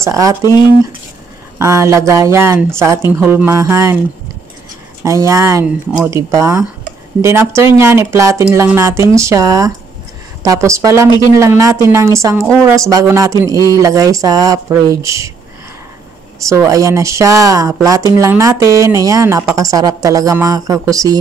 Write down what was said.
Sa ating lagayan, sa ating hulmahan. Ayan, o diba? And then after nyan, i-flatten lang natin siya. Tapos palamigin lang natin ng isang oras bago natin ilagay sa fridge. So, ayan na siya. Flatten lang natin. Ayan, napakasarap talaga mga kakusina.